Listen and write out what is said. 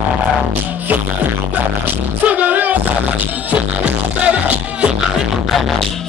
Sugar Hill, baby. Sugar Hill, baby. Sugar Hill, baby. Sugar Hill, baby.